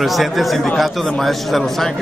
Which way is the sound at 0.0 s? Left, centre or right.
Centre.